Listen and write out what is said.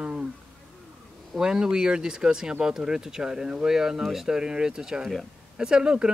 When we are discussing about Ritucharya, and we are now studying Ritucharya, I said, look,